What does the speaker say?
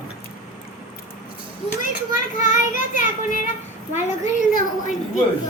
তুমি তোমার খাওয়া হয়ে গেছে, এখন এরা ভালো করে লবণ।